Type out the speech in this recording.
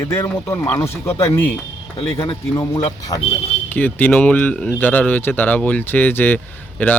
এদের মতন মানসিকতা নিই, তাহলে এখানে তৃণমূল আর থাকবে না। কি তৃণমূল যারা রয়েছে তারা বলছে যে এরা।